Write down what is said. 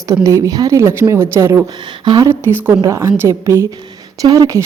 విహారీ లక్ష్మి వచ్చారు, హారతి తీసుకునిరా అని చెప్పి చారుకేశ.